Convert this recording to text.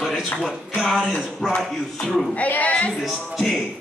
But it's what God has brought you through to this day.